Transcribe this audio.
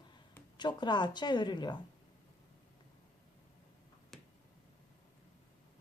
Çok rahatça örülüyor.